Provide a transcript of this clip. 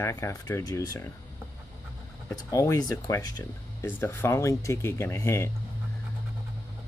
Back after a juicer. It's always the question, is the following ticket gonna hit?